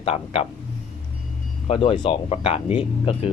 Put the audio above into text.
ตามกรรม ก็ด้วยสองประการนี้ก็คือ